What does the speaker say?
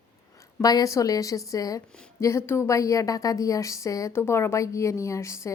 ভাইয়া চলে এসেছে, যেহেতু ভাইয়া ঢাকা দিয়ে আসছে, তো বড় ভাই গিয়ে নিয়ে আসছে।